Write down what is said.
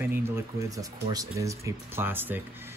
Any liquids, of course, it is paper plastic.